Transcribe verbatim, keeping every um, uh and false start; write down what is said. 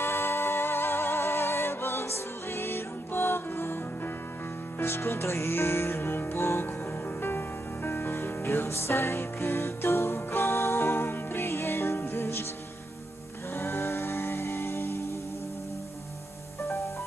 É bom sorrir um pouco, descontrair-me um pouco. Eu sei que tu compreendes bem.